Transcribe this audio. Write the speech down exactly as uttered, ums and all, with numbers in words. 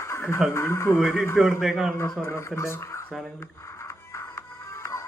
അങ്ങോട്ട് കോരിയിട്ട് കൊടുത്തേക്കാണല്ലോ സ്വർണത്തിന്റെ സാധനങ്ങൾ.